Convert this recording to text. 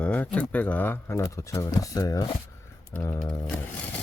택배가 하나 도착을 했어요.